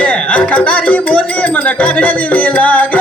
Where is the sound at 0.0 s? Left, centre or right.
Centre.